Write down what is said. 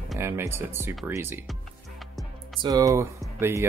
and makes it super easy. So the